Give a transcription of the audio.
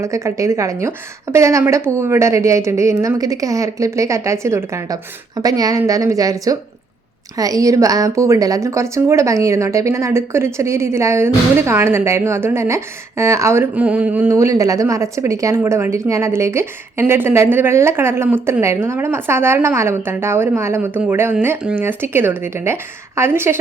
Cut ചെയ്ത് കളഞ്ഞു. അപ്പോൾ ഇതാ നമ്മുടെ പൂവ് ഇവിടെ റെഡി ആയിട്ടുണ്ട്. ഇനി നമുക്കിത് ഹെയർ ക്ലിപ്പിലേക്ക് അറ്റാച്ച് ചെയ്ത് കൊടുക്കാം കേട്ടോ. അപ്പം ഞാൻ എന്തായാലും വിചാരിച്ചു ഈ ഒരു പൂവുണ്ടല്ലോ അതിന് കുറച്ചും കൂടെ ഭംഗിയിരുന്നോട്ടെ. പിന്നെ നടുക്കൊരു ചെറിയ രീതിയിൽ ആ ഒരു നൂല് കാണുന്നുണ്ടായിരുന്നു. അതുകൊണ്ട് തന്നെ ആ ഒരു നൂലുണ്ടല്ലോ അത് മറച്ച് പിടിക്കാനും കൂടെ വേണ്ടിയിട്ട് ഞാൻ അതിലേക്ക് എന്റെ അടുത്തുണ്ടായിരുന്നൊരു വെള്ള കളറുള്ള മുത്തുണ്ടായിരുന്നു, നമ്മുടെ സാധാരണ മാലമുത്താണ് കേട്ടോ. ആ ഒരു മാലമുത്തും കൂടെ ഒന്ന് സ്റ്റിക്ക് ചെയ്ത് കൊടുത്തിട്ടുണ്ട്. അതിനുശേഷം.